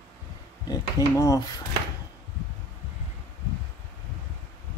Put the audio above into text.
It came off.